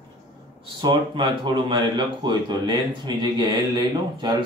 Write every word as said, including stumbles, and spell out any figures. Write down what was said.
શોર્ટમાં થોડું મારે લખવું હોય તો લેન્થની જગ્યાએ એલ લઈ લઉં, ચાલશે.